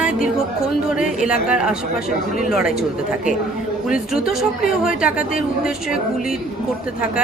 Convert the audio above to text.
দীর্ঘক্ষণ ধরে এলাকার আশেপাশে গুলির লড়াই চলতে থাকে। পুলিশ দ্রুত সক্রিয় হয়ে ডাকাতের উদ্দেশ্যে গুলি করতে থাকা।